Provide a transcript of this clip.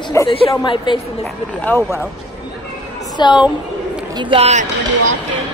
To show my face in this video. Oh well. So you got walking.